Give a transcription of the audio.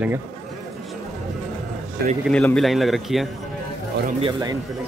लेंगे। देखिए कितनी लंबी लाइन लग रखी है और हम भी अब लाइन पे।